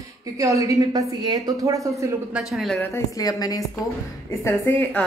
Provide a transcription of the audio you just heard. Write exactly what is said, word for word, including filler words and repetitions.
क्योंकि ऑलरेडी मेरे पास ये है तो थोड़ा सा उससे लुक उतना अच्छा नहीं लग रहा था, इसलिए अब मैंने इसको इस तरह से।